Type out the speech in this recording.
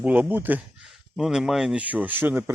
Була бути, ну немає нічого. Що не